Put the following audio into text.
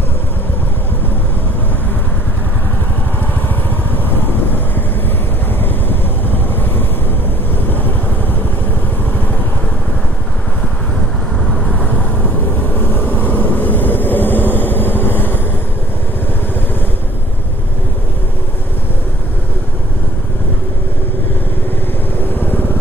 (no speech)